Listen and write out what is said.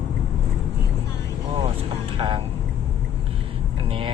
โอ้ทำทาง อันนี้